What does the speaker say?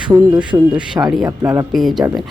সুন্দর সুন্দর শাড়ি আপনারা পেয়ে যাবেন।